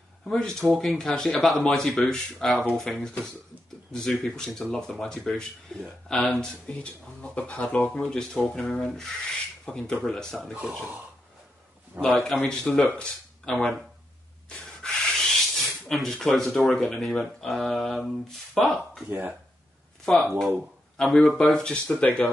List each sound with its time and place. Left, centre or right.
0.2 s rub: centre
2.8 s a man's voice: centre
3.9 s rub: centre
6.3 s speech: centre
8.1 s rub: centre
10.6 s a man's voice: centre
12.0 s a man's voice: centre
14.5 s rub: centre
19.0 s speech: right
20.1 s a man's voice: centre
21.0 s rub: centre